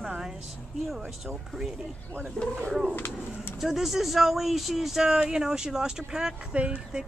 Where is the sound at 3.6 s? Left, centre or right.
Centre.